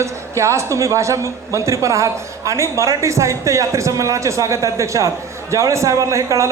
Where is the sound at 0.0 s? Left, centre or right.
Right.